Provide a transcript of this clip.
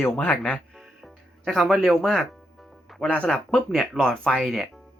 ร็วมากนะ ใช้คำว่าเร็วมาก เวลาสลับปุ๊บเนี่ยหลอดไฟเนี่ย